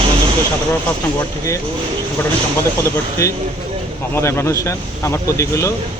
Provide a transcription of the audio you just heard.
সাঁতারপাড়া ৫ নং ওয়ার্ড থেকে সাংগঠনিক সম্পাদক পদপ্রার্থী মোহাম্মদ ইমরান হোসেন। আমার প্রতীক হলো।